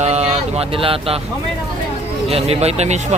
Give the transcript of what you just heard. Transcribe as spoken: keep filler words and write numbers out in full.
Uh, dumadilata. Yan, may vitamins pa.